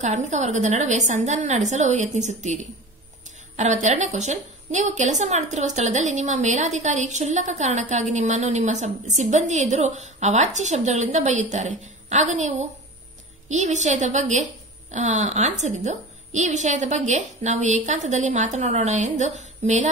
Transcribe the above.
ಕಾರ್ಮಿಕ ವರ್ಗದ ನಡುವೆ ಸಂಧಾನ ನಡೆಸಲು ಯತ್ನಿಸುತ್ತೀರಿ. 62ನೇ ಕ್ವಶನ್, ನೀವು ಕೆಲಸ ಮಾಡುತ್ತಿರುವ ಸ್ಥಳದಲ್ಲಿ ನಿಮ್ಮ ಮೇಲಾಧಿಕಾರಿ ಕ್ಷುಲ್ಲಕ ಕಾರಣಕ್ಕಾಗಿ ನಿಮ್ಮನ್ನು ನಿಮ್ಮ ಸಿಬ್ಬಂದಿ ಎದುರು ಅವಾಚ್ಯ ಶಬ್ದಗಳಿಂದ ಬೈಯುತ್ತಾರೆ. ಆಗ ನೀವು ಈ ವಿಷಯದ ಬಗ್ಗೆ ಆನ್ಸರ್ ಇದು, ಈ ವಿಷಯದ ಬಗ್ಗೆ ನಾವು ಏಕಾಂತದಲ್ಲಿ ಮಾತನಾಡೋಣ ಎಂದು.